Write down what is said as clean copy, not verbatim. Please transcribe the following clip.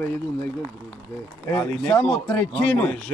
Idu negde drugde. Ali samo trećinu.